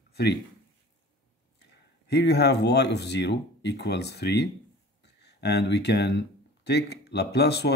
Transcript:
3. Here you have y of 0 equals 3, and we can take Laplace y.